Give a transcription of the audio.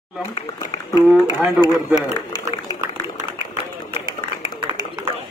To hand over the.